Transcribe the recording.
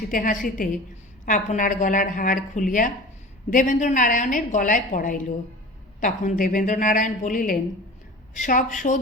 হাসিতে হাসিতে আপনার গলার হার খুলিয়া দেবেন্দ্রনারায়ণের গলায় পরাইল। তখন দেবেন্দ্রনারায়ণ বলিলেন, সব শোধ।